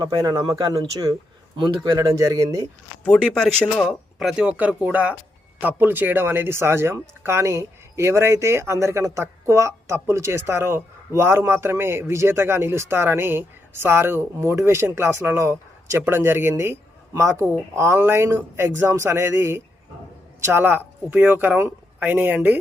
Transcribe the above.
పైన నమ్మకాన్ని నుంచి ముందుకు వెళ్ళడం జరిగింది. పోటీ పరీక్షలో ప్రతి ఒక్కరు కూడా తప్పులు చేయడం అనేది సహజం. కానీ ఎవరైతే అందరికన్నా తక్కువ తప్పులు చేస్తారో వారు మాత్రమే విజేతగా నిలుస్తారని సారు మోటివేషన్ క్లాసులలో చెప్పడం జరిగింది. మాకు ఆన్లైన్ ఎగ్జామ్స్ అనేది చాలా ఉపయోగకరం అయినాయండి.